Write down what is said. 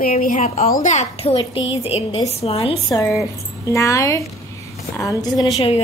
Where we have all the activities in this one. So now I'm just gonna show you.